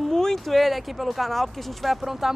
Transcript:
Muito ele aqui pelo canal, porque a gente vai aprontar